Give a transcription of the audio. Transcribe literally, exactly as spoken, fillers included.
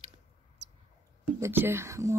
Będzie.